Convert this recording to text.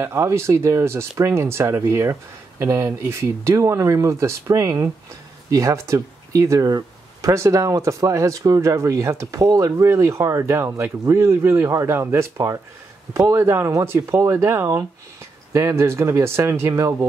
Obviously there's a spring inside of here, and then if you do want to remove the spring, you have to either press it down with the flathead screwdriver, you have to pull it really hard down, like really, really hard down this part. Pull it down, and once you pull it down, then there's going to be a 17 mil.